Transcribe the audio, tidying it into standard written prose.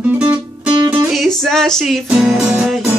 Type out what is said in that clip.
Isashipe.